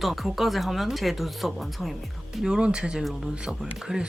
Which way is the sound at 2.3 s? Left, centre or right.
Centre.